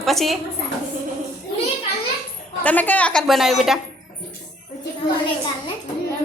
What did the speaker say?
પછી તમે કયો આકાર બનાવ્યો બેટા?